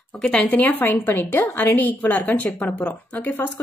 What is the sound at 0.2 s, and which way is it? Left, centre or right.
A woman's voice, centre.